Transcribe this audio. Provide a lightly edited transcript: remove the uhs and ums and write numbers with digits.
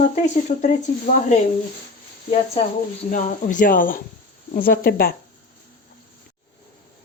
На 1032 гривні я цього взяла за тебе.